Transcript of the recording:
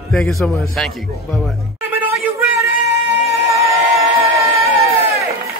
Thank you so much. Thank you. Bye-bye. Are you ready?